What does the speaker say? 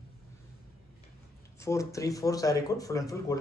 434 saree code, full and full gold.